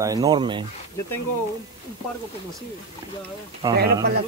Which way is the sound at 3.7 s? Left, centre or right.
Right.